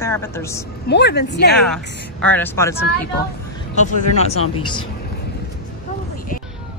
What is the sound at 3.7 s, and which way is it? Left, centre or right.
Speech, centre.